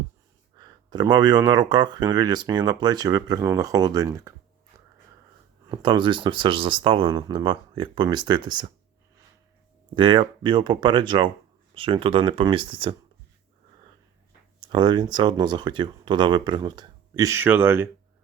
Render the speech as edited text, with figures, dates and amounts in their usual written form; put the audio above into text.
Тримав його на руках, він виліз мені на плечі, випригнув на холодильник. Ну, там, звісно, все ж заставлено, нема як поміститися. Я його попереджав, що він туди не поміститься. Але він все одно захотів туди випригнути. І що далі?